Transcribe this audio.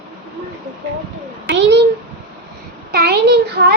Dining hall.